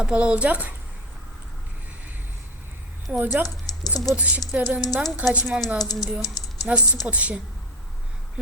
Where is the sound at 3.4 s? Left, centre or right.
Left.